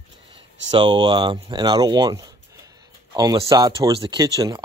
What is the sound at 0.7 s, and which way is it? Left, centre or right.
Speech, centre.